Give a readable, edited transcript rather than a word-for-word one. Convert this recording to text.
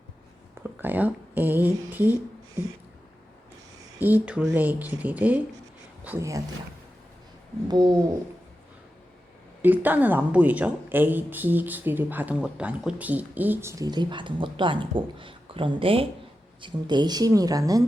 볼까요? ADE 이 둘레의 길이를 구해야 돼요. 뭐 일단은 안 보이죠? AD 길이를 받은 것도 아니고 DE 길이를 받은 것도 아니고. 그런데 지금 내심이라는